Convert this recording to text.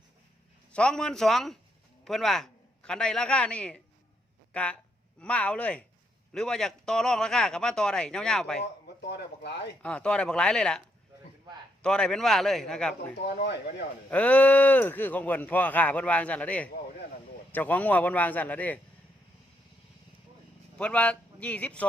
22,000 เพิ่นว่า คันได้ราคานี่กะมาเอาเลย หรือว่าอยากต่อรองราคาก็มาต่อได้ยาวๆ ไป มาต่อได้บักหลาย ต่อได้บักหลายเลยล่ะ ต่อได้เป็นว่าเลยนะครับ บ่ต้องต่อน้อยว่าแนวนี้ เออ คือของเพิ่น พ่อค้าเพิ่นว่าจั่งซั่นล่ะเด้ เว้าแนวนั้นโลด เจ้าของงัวเพิ่นว่าจั่งซั่นล่ะเด้ เพิ่นว่า 22